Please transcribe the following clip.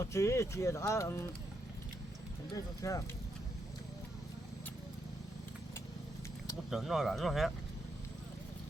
Tsis tsis rov qab. Muab tawm noj lam noj thiab.